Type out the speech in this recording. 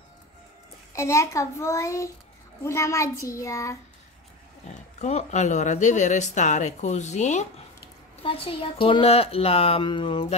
Ed ecco a voi una magia. Ecco, allora deve restare così Faccio io con la.